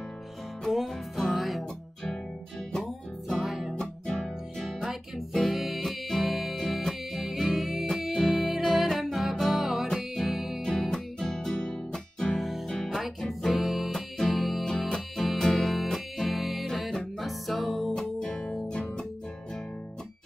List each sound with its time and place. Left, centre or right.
0.7 s music: centre
3.3 s music: centre
3.7 s music: centre
5.3 s music: centre
10.9 s music: centre
12.4 s music: centre
17.9 s music: centre